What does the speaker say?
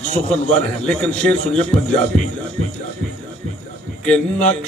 सुखनवर हैं। लेकिन शेर सुनिए पंजाबी कि।